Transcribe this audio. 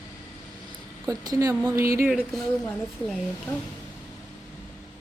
കൊച്ചിനെ അമ്മ വീഡിയോ എടുക്കുന്നത് മനസ്സിലായി കേട്ടോ.